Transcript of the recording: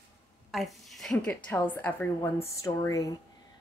I think it tells everyone's story.